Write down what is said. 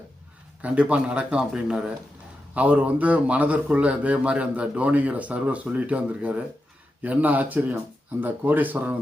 கண்டிப்பாக நடக்கும் அப்படின்னாரு. அவர் வந்து மனதிற்குள்ளே இதே மாதிரி அந்த டோனிங்கிற சர்வர் சொல்லிகிட்டே வந்திருக்காரு. என்ன ஆச்சரியம், அந்த கோடீஸ்வரன்.